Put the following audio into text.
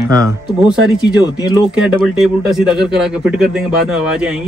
तो बहुत सारी चीजें होती हैं। लोग क्या डबल टेप उल्टा सीधा कर करा के फिट कर देंगे, बाद में आवाजें आएंगी।